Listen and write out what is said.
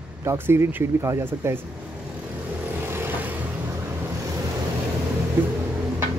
Dark सी green shade भी कहा जा सकता है इसे।